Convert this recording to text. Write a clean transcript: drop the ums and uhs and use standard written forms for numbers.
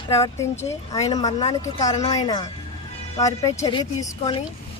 ప్రవర్తించి ఆయన మరణానికి కారణమైన వారిపై చర్య తీసుకొని.